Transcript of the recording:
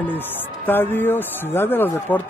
El Estadio Ciudad de los Deportes.